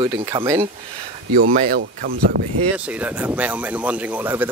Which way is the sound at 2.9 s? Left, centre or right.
Centre.